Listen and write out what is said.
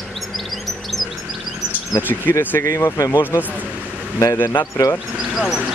Значи, Кире, сега имавме можност на еден натпревар.